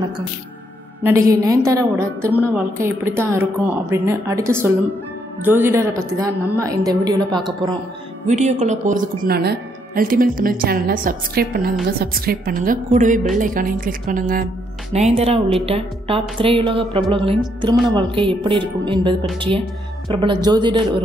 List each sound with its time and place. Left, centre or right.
1.0 s a woman's voice: centre
8.3 s a woman's voice: right